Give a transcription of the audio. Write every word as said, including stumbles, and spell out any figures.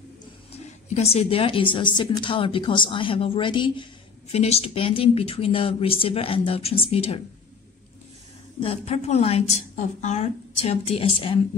You can see there is a signal tower because I have already finished bending between the receiver and the transmitter. The purple light of R twelve D S M.